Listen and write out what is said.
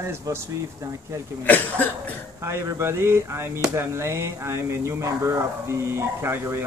Va suivre dans quelques minutes. Hi everybody, I'm Yves Hamelin. I'm a new member of the Calgary.